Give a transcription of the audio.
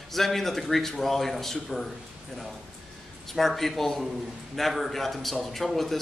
Does that mean that the Greeks were all, super, smart people who never got themselves in trouble with this?